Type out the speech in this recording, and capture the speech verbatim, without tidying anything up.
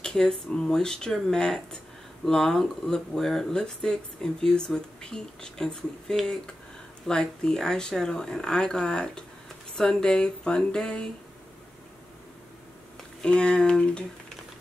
Kiss Moisture Matte Long Lip Wear Lipsticks infused with peach and sweet fig, like the eyeshadow and I got Sunday Fun Day. And